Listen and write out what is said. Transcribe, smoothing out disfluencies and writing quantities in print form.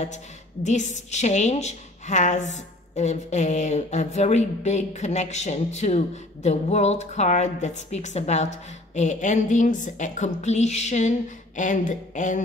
This change has a very big connection to the World card that speaks about endings, completion, and